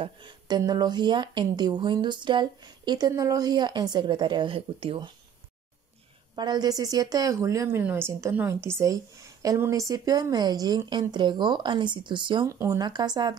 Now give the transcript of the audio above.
Tecnología en dibujo industrial y tecnología en secretariado ejecutivo. Para el 17 de julio de 1996, el municipio de Medellín entregó a la institución una casa.